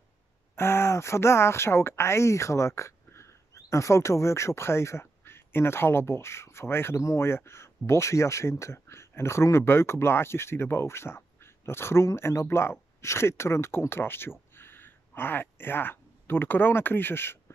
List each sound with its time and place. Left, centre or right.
0.6 s speech: left